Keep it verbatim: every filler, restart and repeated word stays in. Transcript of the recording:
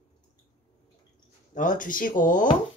넣어주시고.